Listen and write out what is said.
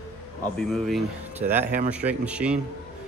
I'll be moving to that hammer strength machine.